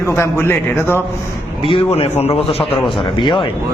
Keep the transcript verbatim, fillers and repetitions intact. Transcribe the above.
এরকম প্রেম করলে এটা এটা তো বিয়ে হইব না পনেরো বছর সতেরো বছরে বিয়ে হয়।